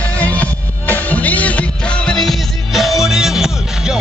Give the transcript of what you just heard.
When easy come and easy go, it would. Yo.